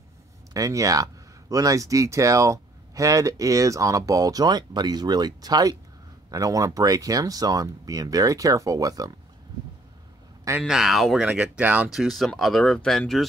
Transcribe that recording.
And yeah, really nice detail. Head is on a ball joint, but he's really tight. I don't want to break him, so I'm being very careful with him. And now we're going to get down to some other Avengers.